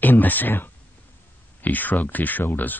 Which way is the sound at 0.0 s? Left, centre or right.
Left.